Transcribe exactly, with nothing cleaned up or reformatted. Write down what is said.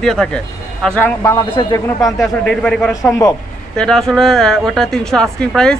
দিয়ে থাকে। আর বাংলাদেশের যে কোনো প্রান্তে আসলে ডেলিভারি করা সম্ভব। তো এটা আসলে ওটা তিনশো আস্কিং প্রাইস।